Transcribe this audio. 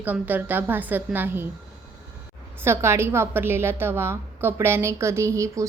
कमतरता भासत नाही. सकाळी वापरलेला तवा कपड्याने कधीही.